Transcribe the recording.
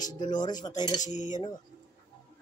Si Dolores, patay na si ano.